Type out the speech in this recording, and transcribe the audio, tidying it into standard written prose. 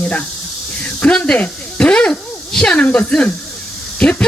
그런데 더욱 희한한 것은 개표.